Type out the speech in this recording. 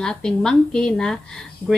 Ating monkey na.